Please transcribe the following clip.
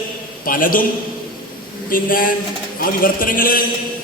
പലതും പിന്നെ ആ വിവർത്തനങ്ങൾ.